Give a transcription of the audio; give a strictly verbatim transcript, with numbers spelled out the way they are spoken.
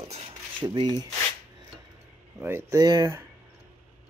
Should be right there.